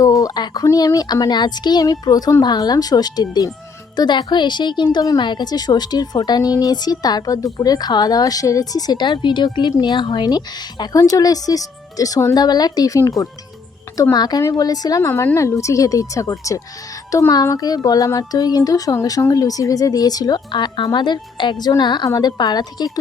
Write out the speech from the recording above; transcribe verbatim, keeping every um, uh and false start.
তো এখনই আমি মানে আজকেই আমি প্রথম ভাঙলাম ষষ্ঠীর দিন। তো দেখো, এসেই কিন্তু আমি মায়ের কাছে ষষ্ঠীর ফোঁটা নিয়ে নিয়েছি। তারপর দুপুরের খাওয়া দাওয়া সেরেছি, সেটার ভিডিও ক্লিপ নেওয়া হয়নি। এখন চলে এসেছি সন্ধ্যাবেলা টিফিন করতে। তো মাকে আমি বলেছিলাম আমার না লুচি খেতে ইচ্ছা করছে, তো মা আমাকে বলা মাত্রই কিন্তু সঙ্গে সঙ্গে লুচি ভেজে দিয়েছিল। আর আমাদের একজনা আমাদের পাড়া থেকে একটু।